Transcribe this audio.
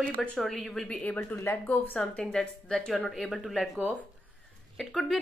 But surely you will be able to let go of something that you are not able to let go of. It could be